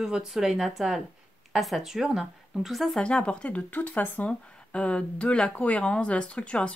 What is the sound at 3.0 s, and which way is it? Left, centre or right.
Speech, centre.